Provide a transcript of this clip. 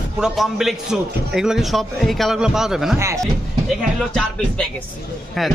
পুরো complete sweet. এগুলো কি সব এই কালারগুলো পাওয়া যাবে না? হ্যাঁ, এখানে হলো 4 পিস প্যাকেজ। হ্যাঁ।